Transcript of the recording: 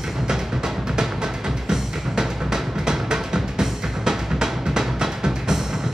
(no speech)